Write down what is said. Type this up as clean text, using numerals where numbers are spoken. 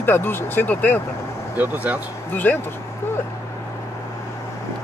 Dá 180? Deu 200. 200? É.